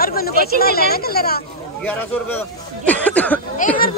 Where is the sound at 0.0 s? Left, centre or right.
Left.